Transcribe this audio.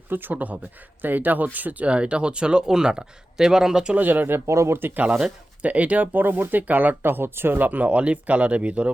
একটু ছোট হবে। তো এটা হচ্ছে হলো ওড়নাটা। তো এবার আমরা চলে যাই এটার পরবর্তী কালারে। তো এটার পরবর্তী কালারটা হচ্ছে হলো আপনার অলিভ কালারের ভিতরে।